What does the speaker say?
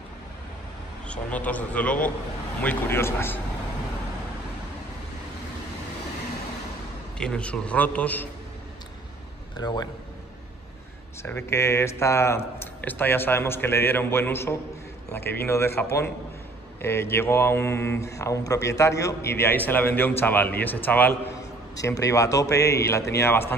Son motos, desde luego, muy curiosas. Tienen sus rotos, pero bueno. Se ve que esta ya sabemos que le dieron buen uso, la que vino de Japón, llegó a un propietario y de ahí se la vendió a un chaval, y ese chaval siempre iba a tope y la tenía bastante.